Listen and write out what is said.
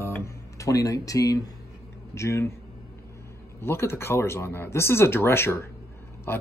2019, June. Look at the colors on that. This is a Dresher.